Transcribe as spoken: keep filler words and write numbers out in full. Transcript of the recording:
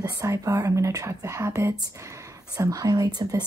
The sidebar, I'm gonna track the habits, some highlights of this.